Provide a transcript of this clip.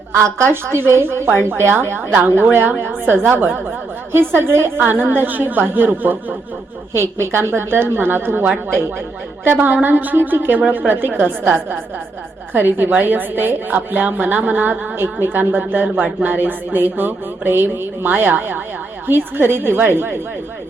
आकाश दिवे, पणत्या, रांगोळ्या, सजावट हे सगळे आनंदाची बाह्यरूप. हे एकमेकांबद्दल मनातून वाटते त्या भावनांची ती केवळ प्रतीक असतात. खरी दिवाळी असते आपल्या मनामनात एकमेकांबद्दल वाटणारे स्नेह, प्रेम, माया, हीच खरी दिवाळी.